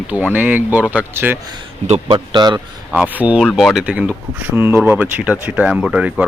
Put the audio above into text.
কিন্তু অনেক বড় থাকছে। দোপাট্টার ফুল বডিতে কিন্তু খুব সুন্দরভাবে ছিটা ছিটা এমব্রয়ডারি করা।